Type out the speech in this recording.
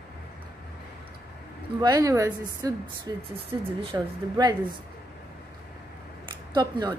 But anyways, it's still sweet, it's still delicious. The bread is top notch.